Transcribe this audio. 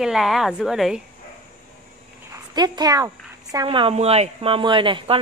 Cái lá ở giữa đấy. Tiếp theo sang M10, M10 này, con.